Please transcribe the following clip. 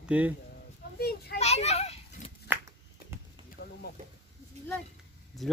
Teb.